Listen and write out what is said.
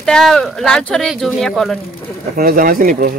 এটা লালছড়ি জুমিয়া কলোনি। আপনারা জানাইছেন?